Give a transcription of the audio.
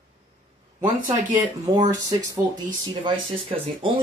Once I get more 6-volt DC devices, because the only